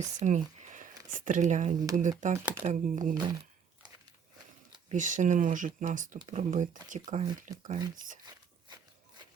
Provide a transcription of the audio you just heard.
Самі стріляють. Буде так і так буде. Більше не можуть наступ робити, тікають, лякаються.